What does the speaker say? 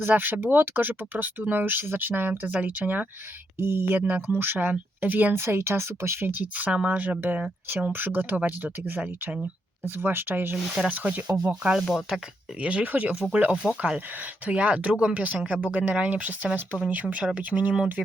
Zawsze było, tylko że po prostu no już się zaczynają te zaliczenia i jednak muszę więcej czasu poświęcić sama, żeby się przygotować do tych zaliczeń. Zwłaszcza jeżeli teraz chodzi o wokal, bo tak, jeżeli chodzi w ogóle o wokal, to ja drugą piosenkę, bo generalnie przez semestr powinniśmy przerobić minimum dwie.